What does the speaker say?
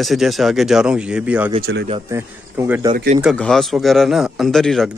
जैसे जैसे आगे जा रहा हूँ ये भी आगे चले जाते हैं, क्योंकि डर के इनका घास वगैरह ना अंदर ही रख।